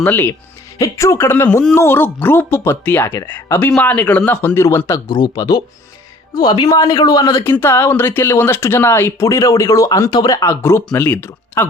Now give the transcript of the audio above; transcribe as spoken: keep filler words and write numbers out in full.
ನಲ್ಲಿ ಹೆಚ್ಚು ಕಡಿಮೆ ಮುನ್ನೂರು ಗ್ರೂಪ್ ಪತ್ತೆಯಾಗಿದೆ. ಅಭಿಮಾನಿಗಳನ್ನ ಹೊಂದಿರುವಂಥ ಗ್ರೂಪ್ ಅದು. ಅದು ಅಭಿಮಾನಿಗಳು ಅನ್ನೋದಕ್ಕಿಂತ ಒಂದು ರೀತಿಯಲ್ಲಿ ಒಂದಷ್ಟು ಜನ ಈ ಪುಡಿ ರೌಡಿಗಳು ಅಂಥವರೇ ಆ ಗ್ರೂಪ್ನಲ್ಲಿ ಇದ್ರು. ಆ.